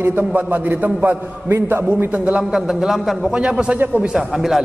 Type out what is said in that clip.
Di tempat, mati di tempat, minta bumi tenggelamkan, tenggelamkan, pokoknya apa saja kau bisa ambil alih.